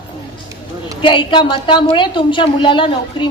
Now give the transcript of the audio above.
त्या एका मतामुळे तुमच्या मुलाला नोकरी.